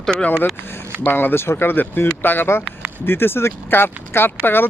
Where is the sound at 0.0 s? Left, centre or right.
Centre.